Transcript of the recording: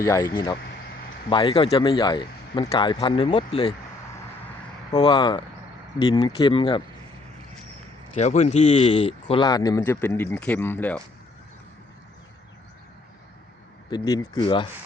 ใหญ่อย่างนี้หรอก ใบก็จะไม่ใหญ่ มันกลายพันธุ์ไปหมดเลย เพราะว่าดินมันเค็มครับ แถวพื้นที่โคราชเนี่ยมันจะเป็นดินเค็มแล้ว เป็นดินเกลือ